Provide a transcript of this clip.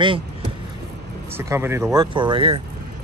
Me. It's the company to work for right here.